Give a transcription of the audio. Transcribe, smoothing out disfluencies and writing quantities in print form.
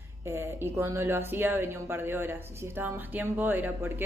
Y cuando lo hacía venía un par de horas. Y si estaba más tiempo era porque